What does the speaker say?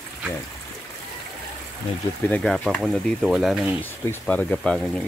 Yan. Medyo pinagapan ko na dito. Wala nang space para gapangan yung